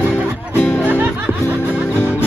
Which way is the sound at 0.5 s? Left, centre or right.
Left.